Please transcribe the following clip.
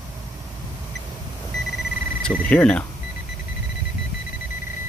It's over here now.